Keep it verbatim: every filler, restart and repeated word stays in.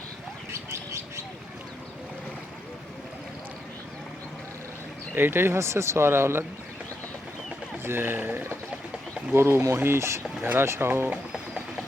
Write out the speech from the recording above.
এইটাই হচ্ছে চর আওলাদ, যে গরু, মহিষ, ভেড়া সহ।